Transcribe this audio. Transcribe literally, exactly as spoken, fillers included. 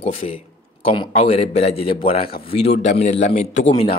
Kɔfɛ, comme aw yɛrɛ bɛɛ lajɛlen bɔra ka vidéo daminɛ lamɛn cogo min na.